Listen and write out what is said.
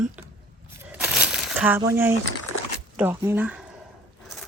ขาบ่ใหญ่ ดอกนี่นะ